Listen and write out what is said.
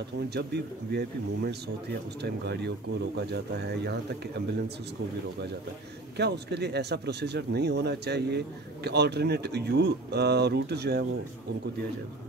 हूँ, जब भी वीआईपी मूवमेंट्स होती है, उस टाइम गाड़ियों को रोका जाता है, यहाँ तक कि एम्बुलेंसेस को भी रोका जाता है। क्या उसके लिए ऐसा प्रोसीजर नहीं होना चाहिए कि alternate you root जो है वो उनको दिया जाए?